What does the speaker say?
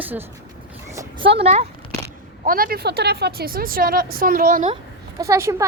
Sonra ona bir fotoğraf atıyorsunuz. Sonra onu mesela şimdi.